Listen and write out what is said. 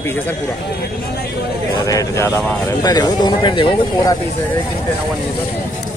Piece है sir पूरा। Rate ज़्यादा मांग रहे हैं। देखो दोनों पैर देखो, वो पूरा पीस है, लेकिन पहना हुआ नहीं है सर।